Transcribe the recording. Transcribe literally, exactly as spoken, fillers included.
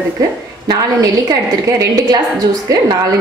அதுக்கு நாலு நெல்லிக்காய் எடுத்திருக்கேன். ரெண்டு கிளாஸ் ஜூஸ்க்கு நாலு.